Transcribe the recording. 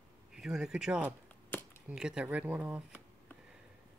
You're doing a good job. You can get that red one off.